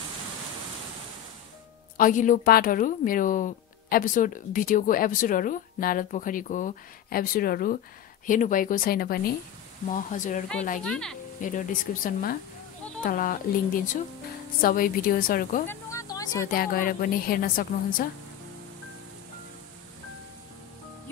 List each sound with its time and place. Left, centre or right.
2.0 s a woman's voice: left
10.8 s speech: centre
11.4 s a woman's voice: left
14.6 s a woman's voice: left
15.6 s a sound: centre
16.4 s a woman's voice: left